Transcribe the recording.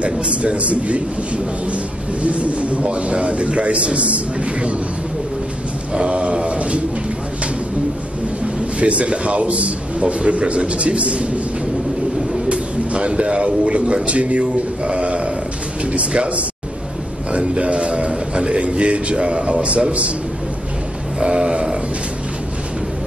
Extensively on the crisis facing the House of Representatives, and we will continue to discuss and engage ourselves.